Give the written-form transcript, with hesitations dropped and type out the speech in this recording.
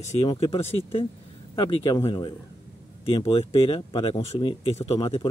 Si vemos que persisten, aplicamos de nuevo. Tiempo de espera para consumir estos tomates por